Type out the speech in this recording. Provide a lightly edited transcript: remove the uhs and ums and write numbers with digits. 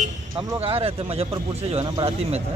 हम लोग आ रहे थे मुजफ्फरपुर से, जो है ना, बराती में थे।